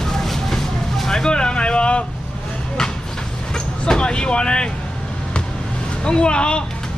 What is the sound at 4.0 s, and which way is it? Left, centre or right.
Vehicle, left.